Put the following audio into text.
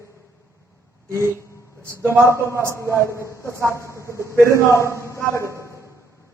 ഈ വിശുദ്ധ മാർത്തോമാ ശ്ലീഹായുടെ രക്തസാക്ഷിത്വത്തിന്റെ പെരുന്നാളിന്റെ ഈ കാലഘട്ടത്തിൽ.